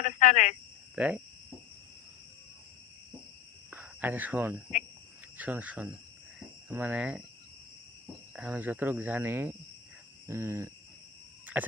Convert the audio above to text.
ছাড়ে। তাই? আচ্ছা শোন শোন শোন, মানে আমি যতটুকু জানি, আচ্ছা।